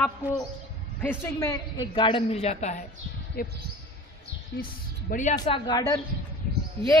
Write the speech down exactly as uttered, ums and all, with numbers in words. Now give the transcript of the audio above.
आपको फेसिंग में एक गार्डन मिल जाता है। ये इस बढ़िया सा गार्डन ये।